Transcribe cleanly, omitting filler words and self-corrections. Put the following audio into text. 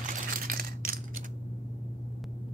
(no speech)